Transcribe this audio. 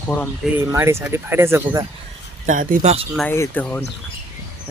গরম রে, মাড়ি সাড়ি ফাড়ে যাবো গা। দাদি বাসন নাই দেখুন।